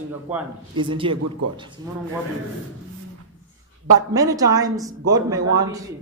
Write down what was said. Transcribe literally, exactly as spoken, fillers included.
Ingakwane. Isn't he a good God? Si Mulungu wabwino? But many times God may want.